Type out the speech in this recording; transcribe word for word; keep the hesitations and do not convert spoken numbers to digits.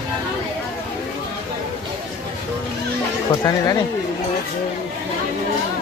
खोर्सानी लाने।